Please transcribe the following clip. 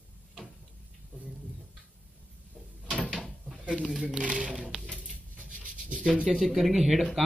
उसके बाद क्या चेक करेंगे, हेड काम।